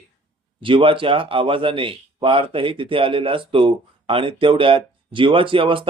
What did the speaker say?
जीवाच्या आवाजाने पार्थही तिथे आलेला असतो आणि तेवढ्यात जीवाची अवस्था.